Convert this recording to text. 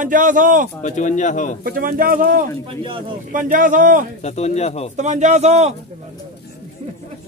500। 5500। 5500। 500। 5700। 5700।